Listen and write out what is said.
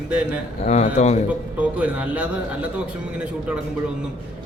തന്നെ തോന്നി. ഇപ്പൊ ടോക്ക് വരുന്നത്. അല്ലാത്ത പക്ഷം ഇങ്ങനെ ഷൂട്ട് നടക്കുമ്പോഴൊന്നും.